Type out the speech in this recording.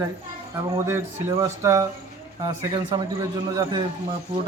এবং ওদের সিলেবাসটা সেকেন্ড সামেটিভের জন্য যাতে পুরোটা।